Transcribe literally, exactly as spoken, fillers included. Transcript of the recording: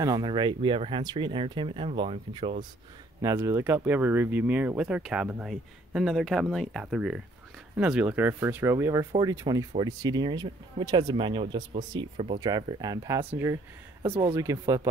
And on the right, we have our hands-free and entertainment and volume controls. And as we look up, we have a rear view mirror with our cabin light and another cabin light at the rear. And as we look at our first row, we have our forty twenty forty seating arrangement, which has a manual adjustable seat for both driver and passenger, as well as we can flip up.